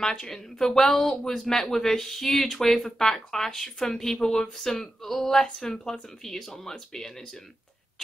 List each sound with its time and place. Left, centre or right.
0.0 s speech: centre